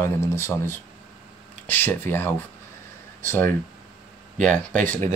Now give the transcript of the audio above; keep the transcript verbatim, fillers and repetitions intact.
In the sun is shit for your health. So yeah, basically.